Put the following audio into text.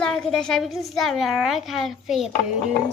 Arkadaşlar, bugün sizlerle beraber kahve yapıyoruz.